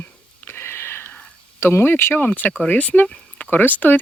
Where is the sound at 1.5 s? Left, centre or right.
Left.